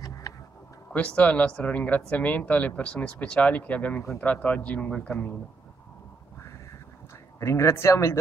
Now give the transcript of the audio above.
Questo è il nostro ringraziamento alle persone speciali che abbiamo incontrato oggi lungo il cammino. Ringraziamo il